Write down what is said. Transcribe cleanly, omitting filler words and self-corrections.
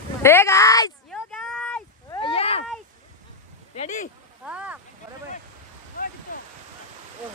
Hey guys, yo guys, ready? હા.